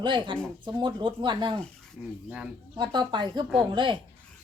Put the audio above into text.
เลยคันสมมุติหลุดงวดหนึ่ง อืมแม่น งวดต่อไปคือโป่งเลย